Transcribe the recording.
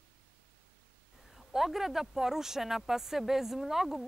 Ograda porušena, pa se bez mnogo